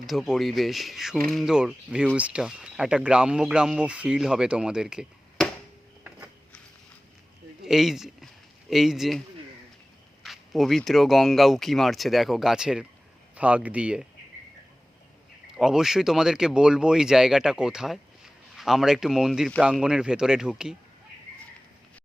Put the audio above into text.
পরিবেশ, সুন্দর ভিউজটা, একটা গ্রাম্য গ্রাম্য ফিল হবে তোমাদেরকে। এই যে পবিত্র গঙ্গা উকি মারছে দেখো গাছের ফাঁক দিয়ে। অবশ্যই তোমাদেরকে বলবো এই জায়গাটা কোথায়। আমরা একটু মন্দির প্রাঙ্গণের ভেতরে ঢুকি।